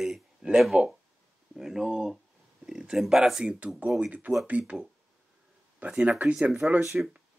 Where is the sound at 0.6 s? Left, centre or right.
Centre.